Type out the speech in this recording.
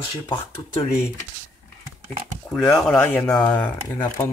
Par toutes les couleurs, là, il y en a pas.